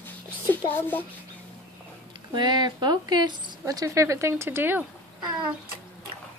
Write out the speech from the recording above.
Super. Claire, focus. What's your favorite thing to do?